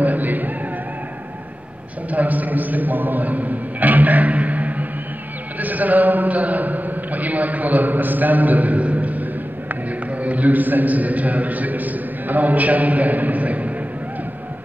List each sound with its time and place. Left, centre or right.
0.0 s a sound: right
2.0 s a man's voice: right
10.2 s a man's voice: right